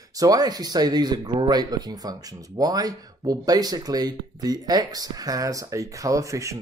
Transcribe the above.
So I actually say these are great looking functions. Why? Well, basically the x has a coefficient.